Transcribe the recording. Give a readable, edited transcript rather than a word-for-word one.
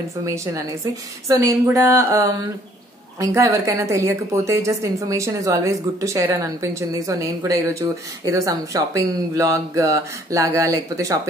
Information అనేసి. So నేను కూడా ఇంకా ఎవరికైనా తెలియకపోతే just information is always good to share అని అనిపించింది. సో నేను కూడా ఈరోజు ఏదో some shopping vlog లాగా లేకపోతే షాపింగ్.